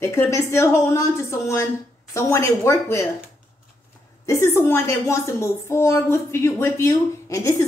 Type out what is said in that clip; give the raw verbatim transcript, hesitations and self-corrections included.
They could have been still holding on to someone, someone they work with. This is someone that wants to move forward with you, with you, and this is